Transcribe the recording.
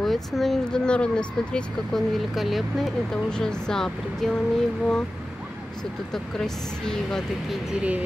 На международный. Смотрите, какой он великолепный. Это уже за пределами его. Все тут так красиво, такие деревья.